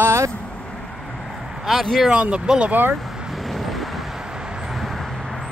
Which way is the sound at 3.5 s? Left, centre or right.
Centre.